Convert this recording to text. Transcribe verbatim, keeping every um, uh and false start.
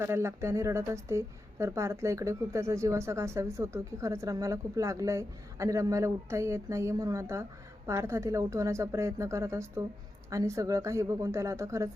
करायला लागते आणि रडत असते. तर पार्थला इकडे खूप त्याचा जीव असा कासावीस होतो की खरंच रम्याला खूप लागलं आहे आणि रम्याला उठताही येत नाही आहे, म्हणून आता पार्थ तिला उठवण्याचा प्रयत्न करत असतो आणि सगळं काही बघून त्याला आता खरंच.